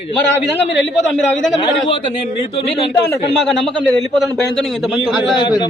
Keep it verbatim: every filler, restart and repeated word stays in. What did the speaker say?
మరి ఆ విధంగా మీరు వెళ్ళిపోతాం, మీరు ఆ విధంగా మీరు పోతా నేను మీతో మీరు ఉంటా అన్నారు, కానీ మాకు ఆ నమ్మకం లేదు, వెళ్ళిపోతాను భయంతో నేను ఇంతమంది. అట్లా అయిపోయింది.